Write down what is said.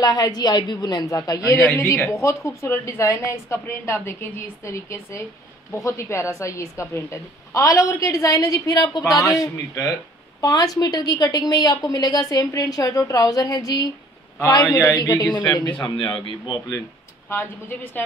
है जी IB bonanza का। ये देख लीजिए, बहुत खूबसूरत डिजाइन है। इसका प्रिंट आप देखें जी, इस तरीके से बहुत ही प्यारा सा ये इसका प्रिंट है। ऑल ओवर के डिजाइन है जी। फिर आपको बता दें 5 मीटर की कटिंग में ये आपको मिलेगा। Same print shirt और ट्राउजर है जी। 5 मीटर की कटिंग में मिलेंगे। सामने आ गई पॉपलिन। हाँ जी, मुझे भी।